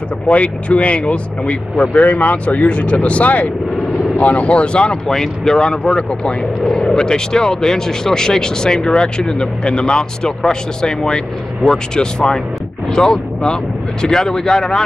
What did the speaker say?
With a plate and two angles, and where bearing mounts are usually to the side on a horizontal plane, they're on a vertical plane. But the engine still shakes the same direction, and the mount still crushed the same way, works just fine. So together we got it on.